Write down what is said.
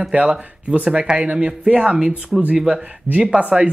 Tela que você vai cair na minha ferramenta exclusiva de passagens.